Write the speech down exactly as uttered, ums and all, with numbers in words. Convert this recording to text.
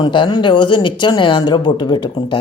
ఉంటాను. రోజు నిత్యం నేను అందులో బొట్టు పెట్టుకుంటాను.